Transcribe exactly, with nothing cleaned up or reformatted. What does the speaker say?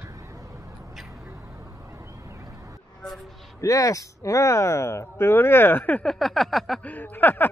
Yes. Ha, tu dia.